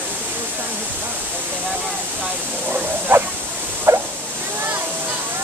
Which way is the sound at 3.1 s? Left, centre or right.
Right.